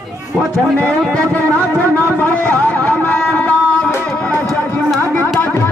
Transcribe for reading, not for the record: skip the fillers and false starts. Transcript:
اوہ چھنے اتے چھنا چھنا بنیا کمین دا، ویکھ لے شوقینا گدھا۔